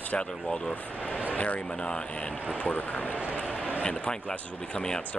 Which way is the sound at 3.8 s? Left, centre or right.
Left.